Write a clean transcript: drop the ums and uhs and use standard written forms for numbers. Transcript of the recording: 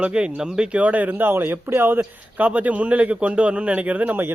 நம்பிக்கையோட இருந்து அவங்கள எப்படியாவது காப்பாற்றி முன்னிலைக்கு கொண்டு வரணும்னு நினைக்கிறது நம்ம.